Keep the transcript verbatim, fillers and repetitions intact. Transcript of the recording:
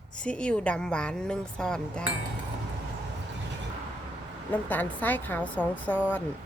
ซีอิ๊วดำหวานหนึ่งช้อนจ้า น้ำตาลทรายขาวสองช้อน